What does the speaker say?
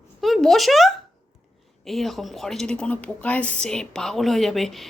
তুমি বসো। এইরকম ঘরে যদি কোনো পোকা এসছে পাগল হয়ে যাবে।